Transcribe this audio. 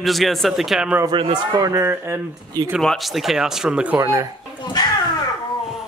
I'm just gonna set the camera over in this corner and you can watch the chaos from the corner.